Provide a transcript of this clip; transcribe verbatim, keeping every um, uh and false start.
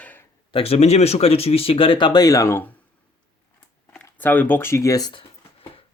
Także będziemy szukać oczywiście Garetha Bale'a, no. Cały boksik jest.